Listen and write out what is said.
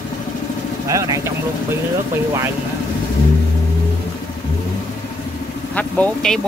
Để đạn trong luôn, bi rớt bi hoài luôn nè. Hết bố cháy.